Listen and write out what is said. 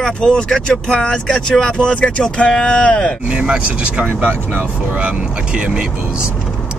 Apples, get your pears, get your apples, get your pears. Me and Max are just coming back now for IKEA meatballs.